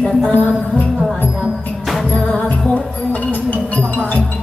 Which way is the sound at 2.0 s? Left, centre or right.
Left.